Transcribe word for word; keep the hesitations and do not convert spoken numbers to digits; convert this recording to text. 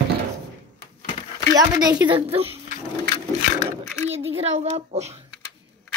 यहाँ पे देख ही सकते हो, ये दिख रहा होगा आपको।